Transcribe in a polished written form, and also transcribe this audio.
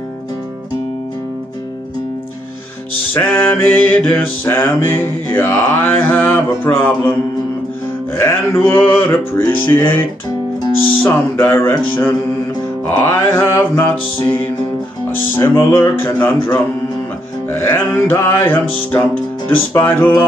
Sammy, dear Sammy, I have a problem and would appreciate some direction. I have not seen a similar conundrum, and I am stumped despite